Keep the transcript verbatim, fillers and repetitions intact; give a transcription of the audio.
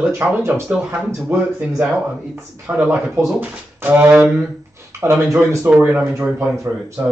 A challenge. I'm still having to work things out. It's kind of like a puzzle. Um, and I'm enjoying the story and I'm enjoying playing through it. So.